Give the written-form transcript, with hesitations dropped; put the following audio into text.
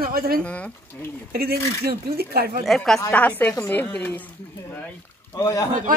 Olha, tá vendo? Aqui tem um pinho de carne. É por causa que tava seco mesmo, Cris. Olha.